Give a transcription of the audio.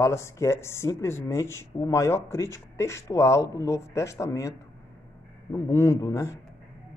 Fala-se que é simplesmente o maior crítico textual do Novo Testamento no mundo, né?